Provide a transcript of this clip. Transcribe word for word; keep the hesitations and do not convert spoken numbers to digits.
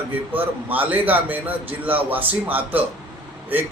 पर मालेगामेन जिल्हा वाशिम आत एक.